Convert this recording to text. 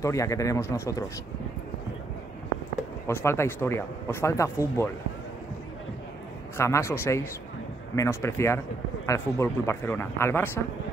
Historia que tenemos nosotros. Os falta historia, os falta fútbol. Jamás oséis menospreciar al Fútbol Club Barcelona. Al Barça.